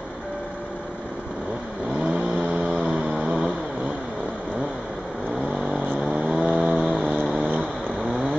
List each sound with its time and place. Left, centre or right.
2.0 s vehicle: right
5.9 s vehicle: centre
7.3 s a sound: right